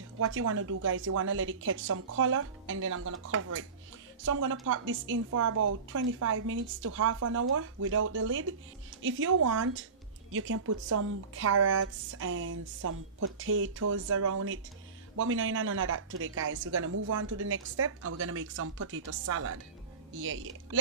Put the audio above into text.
What you want to do, guys, you want to let it catch some color, and then I'm going to cover it. So I'm going to pop this in for about 25 minutes to half an hour without the lid. If you want, you can put some carrots and some potatoes around it, but we not in none of that today, guys. We're going to move on to the next step, and we're going to make some potato salad. Yeah.